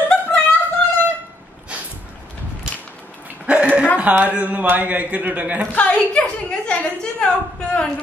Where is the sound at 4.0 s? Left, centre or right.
Right.